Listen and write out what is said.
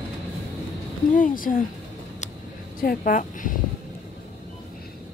Ay, sa pa.